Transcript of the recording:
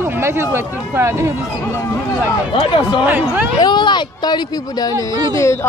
Make his way through the crowd. Then he'll be sitting down. He'll be like that. Right there, son. Like, really? It was like 30 people down there. He did.